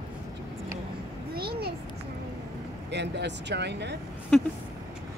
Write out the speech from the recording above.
Green is China. And that's China?